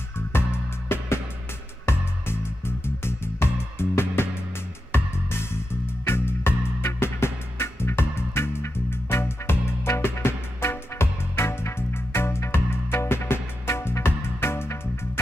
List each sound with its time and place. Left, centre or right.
0.8 s music: left